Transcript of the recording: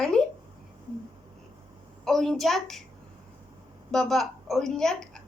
Oyuncak baba, oyuncak.